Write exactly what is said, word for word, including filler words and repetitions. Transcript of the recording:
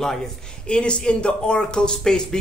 Goliath. It is in the oracle space.